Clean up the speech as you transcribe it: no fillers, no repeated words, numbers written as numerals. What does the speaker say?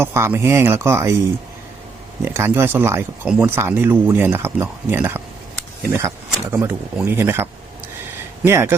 ความแห้งแล้วก็ไอ เนี่ยการย่อยสลายของมวลสารในรูเนี่ยนะครับเนาะเนี่ยนะครับ เห็นไหมครับ แล้วก็มาดูองค์นี้เห็นไหมครับ เนี่ยก็